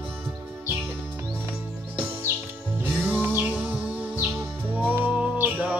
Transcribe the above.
You poured out.